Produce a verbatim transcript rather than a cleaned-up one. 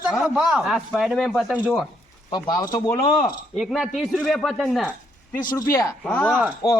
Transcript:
ભાવ. આ સ્પાઈડરમેન પતંગ જુઓ. પણ ભાવ તો બોલો. એકના ત્રીસ રૂપિયા પતંગના. ત્રીસ રૂપિયા? હા. ઓ.